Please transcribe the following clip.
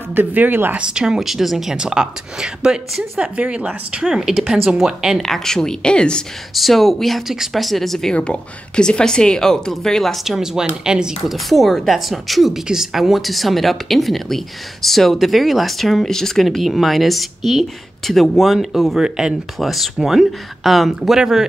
The very last term, which doesn't cancel out. But since that very last term, it depends on what n actually is, so we have to express it as a variable. Because if I say, oh, the very last term is when n is equal to 4, that's not true because I want to sum it up infinitely. So the very last term is just going to be minus e to the 1 over n plus 1, whatever.